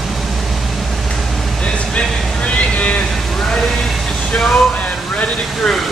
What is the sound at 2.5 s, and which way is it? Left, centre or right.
Boat, left.